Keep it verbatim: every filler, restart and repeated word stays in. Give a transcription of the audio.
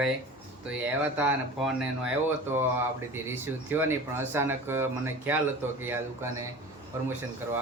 તો એ આવ્યા હતા અને ફોન એનો આવ્યો તો આપણેથી રિસીવ થયો નહીં, પણ અચાનક મને ખ્યાલ હતો કે આ દુકાને પ્રમોશન કરવા.